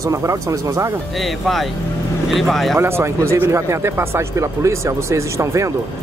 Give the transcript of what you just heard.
Zona rural de São Luís Gonzaga? É, vai. Ele vai. Olha só, inclusive ele já tem até passagem pela polícia, vocês estão vendo?